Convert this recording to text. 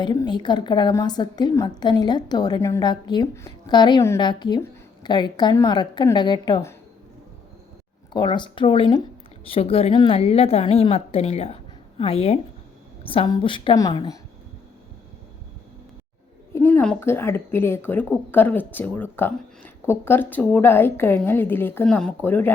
ഈ കർക്കിടക മാസത്തിൽ മത്തനില തോരനുണ്ടാക്കിയും കറി ഉണ്ടാക്കിയും കഴിക്കാൻ മറക്കണ്ട കേട്ടോ. കൊളസ്ട്രോളിനും ഷുഗറിനും നല്ലതാണ് ഈ മത്തനില. അയൺ സമ്പുഷ്ടമാണ്. ഇനി നമുക്ക് അടുപ്പിലേക്കൊരു കുക്കർ വെച്ച് കൊടുക്കാം. കുക്കർ ചൂടായി കഴിഞ്ഞാൽ ഇതിലേക്ക് നമുക്കൊരു